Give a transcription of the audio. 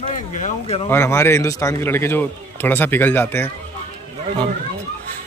और हमारे हिंदुस्तान के लड़के जो थोड़ा सा पिघल जाते हैं।